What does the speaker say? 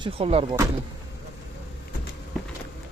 Чехол lar bor ekan.